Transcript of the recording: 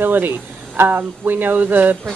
We know the